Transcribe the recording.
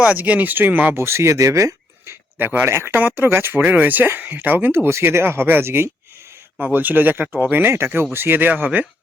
আজকে নিশ্চয়ই মা বসিয়ে দেবে। দেখো আর একটা মাত্র গাছ পড়ে রয়েছে, এটাও কিন্তু বসিয়ে দেওয়া হবে আজকেই। মা বলছিল যে একটা টব এনে এটাকেও বসিয়ে দেওয়া হবে।